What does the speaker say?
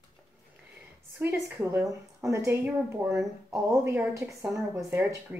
Sweetest Kulu, on the day you were born, all the Arctic summer was there to greet.